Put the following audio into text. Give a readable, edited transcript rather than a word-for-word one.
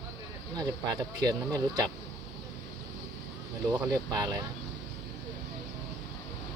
น่าจะปลาตะเพียนนะไม่รู้จัก ไม่รู้ว่าเขาเรียกปลาอะไรนะ